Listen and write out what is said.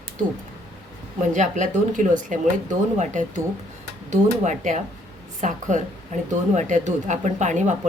तूप. म्हणजे आपला 2 किलो असल्यामुळे 2 वाट्या तूप, 2 वाट्या साखर आणि 2 वाट्या दूध. आपण पाणी वापर.